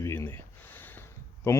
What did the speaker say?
Війни. Тому